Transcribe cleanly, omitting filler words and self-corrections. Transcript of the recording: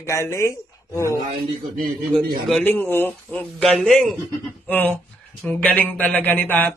Galing. Oh. Nga hindi ko sinisindihan. Galing, oh. Galing. Oh. Ang galing talaga ni tatay.